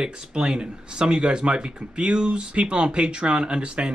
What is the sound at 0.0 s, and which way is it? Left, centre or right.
Speech, right.